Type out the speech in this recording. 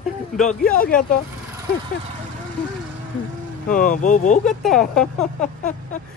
Doggy आ गया था। हाँ, वो करता।